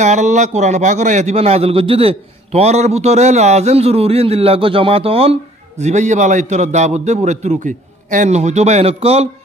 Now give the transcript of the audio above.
Añárálla Kuran pakor ayat ibá nazil goijjé dé, tuáñrar bútore lazem zoruri endilla uggúa jomaat on, zibáye balaittor dabot de, buraittú ruke. En no hoitó báiyain ókkol,